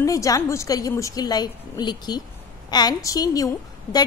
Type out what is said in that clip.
उन्होंने जानबूझकर ये मुश्किल लाइन लिखी। And she knew that.